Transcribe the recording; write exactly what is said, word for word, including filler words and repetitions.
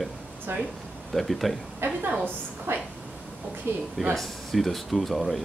Sorry? The appetite? Appetite was quite okay. You can see the stools all right.